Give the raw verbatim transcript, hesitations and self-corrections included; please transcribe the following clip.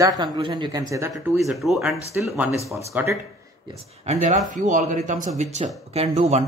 That conclusion you can say that two is a true and still one is false. Got it? Yes. And there are few algorithms which can do one.